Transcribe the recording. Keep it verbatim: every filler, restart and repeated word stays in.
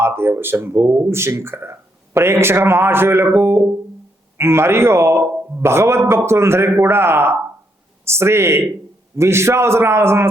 శంభో శంకర. ప్రేక్షక మహాశయులకు మరియు భగవద్భక్తులందరికీ కూడా శ్రీ విశ్వావసునామ.